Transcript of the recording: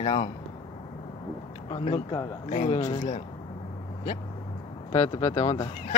Ando cagando, güey. Yep. Espérate, espérate, aguanta.